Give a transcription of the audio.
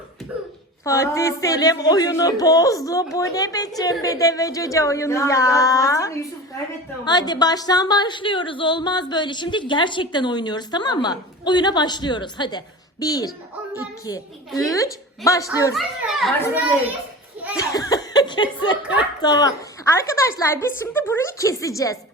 Fatih Selim oyunu bozdu. Bu ne biçim bir deve cüce oyunu ya. Fatih Selim Yusuf kaybetti ama. Hadi baştan başlıyoruz. Olmaz böyle. Şimdi gerçekten oynuyoruz, tamam mı? Oyuna başlıyoruz. Hadi. 1, 2, 3, başlıyoruz. Başladık. Kesin. Tamam. Arkadaşlar, biz şimdi burayı keseceğiz.